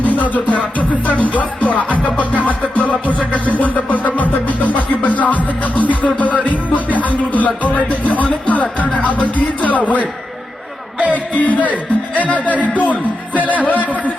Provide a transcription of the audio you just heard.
নজর কাড়া, চোখে সানগ্লাস পরা, আঁকা বাঁকা হাতে চলা, পোশাক আসে উল্টা পাল্টা, মাথা ভিতর পাখি বাসা, হাতে কাপড় শিকল বালা, রিং প্রতি আঙ্গুলগুলা, গলায় দেখি অনেক মালা, কানে আবার কি জ্বালা। ওয়ে এ কি রে, এনা দেহি দুল ছেলে হয়ে।